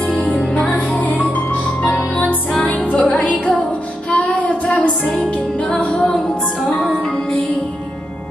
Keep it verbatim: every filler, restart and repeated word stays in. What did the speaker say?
In my head, one more time before I go. Higher powers taking a hold on me.